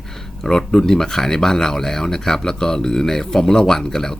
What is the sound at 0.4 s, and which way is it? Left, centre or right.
Speech, centre.